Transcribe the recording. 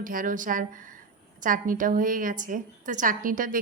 ঢ্যাঁড়স আর চাটনিটা হয়ে গেছে। তো চাটনিটা।